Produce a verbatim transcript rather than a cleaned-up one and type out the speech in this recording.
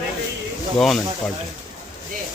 బాగుందండి క్వాలిటీ.